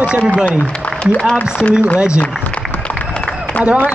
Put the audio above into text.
Much, everybody. You absolute legends. Now, there aren't